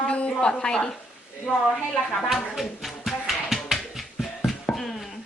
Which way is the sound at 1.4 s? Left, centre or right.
Centre.